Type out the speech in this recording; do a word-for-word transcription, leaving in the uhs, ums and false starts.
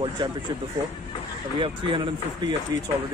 World Championship before. We have three hundred fifty athletes already.